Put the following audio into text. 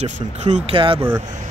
Different crew cab or